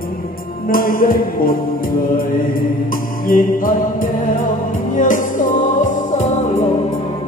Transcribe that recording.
Nơi đây một người nhìn anh em nhớ xót xa lòng.